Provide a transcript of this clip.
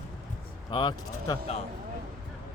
아, 킥 좋다.